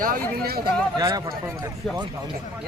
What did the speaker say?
या या, फटफट.